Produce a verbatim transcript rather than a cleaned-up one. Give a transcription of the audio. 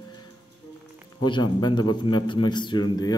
Hocam ben de bakım yaptırmak istiyorum diye.